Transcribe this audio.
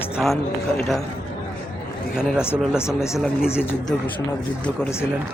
স্থান এটা। এখানে রাসূলুল্লাহ সাল্লাল্লাহু আলাইহি সাল্লাম নিজে যুদ্ধ করেছিলেন।